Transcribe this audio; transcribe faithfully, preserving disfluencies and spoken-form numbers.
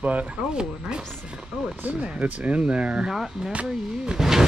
But oh, a knife set. Oh, it's in there. It's in there. Not never used.